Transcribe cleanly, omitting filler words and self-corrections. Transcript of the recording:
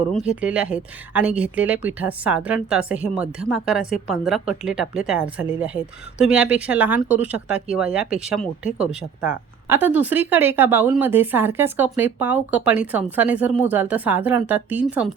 करून घेतलेले आहेत आणि घेतलेल्या पिठात साधारणतः असे हे मध्यम आकाराचे 15 कटलेट आपले तयार झालेले आहेत. तुम्ही यापेक्षा लहान करू शकता किंवा यापेक्षा मोठे करू शकता. आता दुसरीकडे एका बाउलमध्ये सारख्याच कपने पाव कप आणि चमचाने जर मोजाल तर साधारणतः 3 चमचे.